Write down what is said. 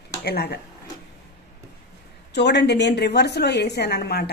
ఇలాగ చూడండి, నేను రివర్స్లో వేసాను అనమాట.